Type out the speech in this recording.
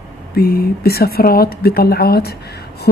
بسفرات، بطلعات.